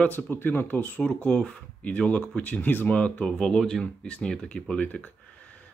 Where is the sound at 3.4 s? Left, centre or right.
Centre.